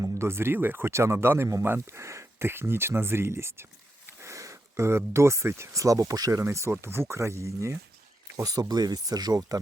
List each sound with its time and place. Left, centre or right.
0.0 s speech: right
6.5 s speech: right
8.4 s speech: right